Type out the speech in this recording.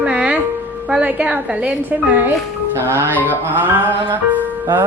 ไหมว่าเลยแก้วเอาแต่เล่นใช่ไหม ใช่ครับ